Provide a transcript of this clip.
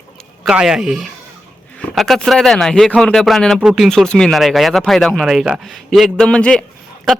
काय आहे? हा कचरा आहे ना, हे खाऊन काय प्राण्यांना प्रोटीन सोर्स मिळणार आहे का? याचा फायदा होणार आहे का? एकदम म्हणजे.